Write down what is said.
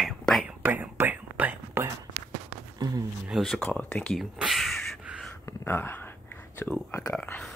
Bam, bam, bam, bam, bam, bam. Here's your call. Thank you. So I got.